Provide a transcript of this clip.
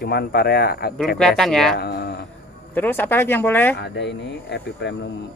Cuman parea belum kelihatan ya. Terus apa lagi yang boleh? Ada ini Epipremnum